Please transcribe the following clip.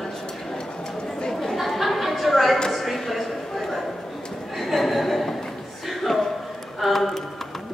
To write the screenplays for Twilight. So,